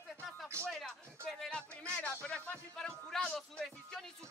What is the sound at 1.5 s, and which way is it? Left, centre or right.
Speech, centre.